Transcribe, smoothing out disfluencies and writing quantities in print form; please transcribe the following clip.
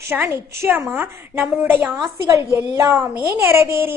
நிச்சயமா நம்மளுடைய ஆசைகள் எல்லாமே நிறைவேறி.